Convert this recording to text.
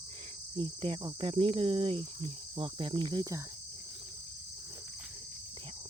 นี่แตกออกแบบนี้เลย นี่ออกแบบนี้เลยจ้ะ แตกออก